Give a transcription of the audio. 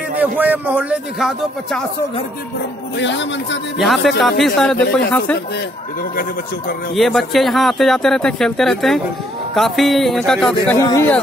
देखो ये मोहल्ले दिखा दो, 50 घर की ब्रह्मपुरी। यहाँ पे काफी सारे देखो, यहाँ से देखो कैसे बच्चे उतर रहे हैं। ये बच्चे यहाँ आते जाते रहते हैं, खेलते रहते हैं। काफी इनका कहीं भी।